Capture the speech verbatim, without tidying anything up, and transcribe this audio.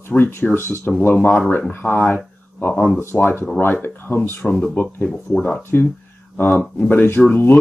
Three-tier system, low, moderate, and high, uh, on the slide to the right that comes from the book, table four point two. Um, but as you're looking